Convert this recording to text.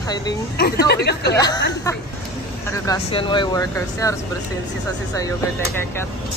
Hiding. Itu kelihatan sih. Aduh, kasihan woi, workersnya harus bersihin sisa-sisa yogurtnya Keket.